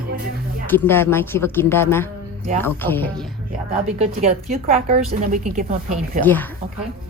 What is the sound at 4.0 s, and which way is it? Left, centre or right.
A woman's voice, right.